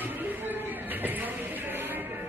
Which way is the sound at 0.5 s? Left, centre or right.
Right.